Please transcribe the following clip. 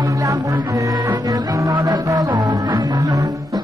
Baila muy bien el ritmo del golondrino.